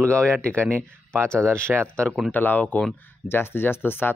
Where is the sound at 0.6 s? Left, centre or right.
Right.